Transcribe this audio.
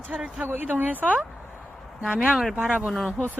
차를 타고 이동해서 남향을 바라보는 호수.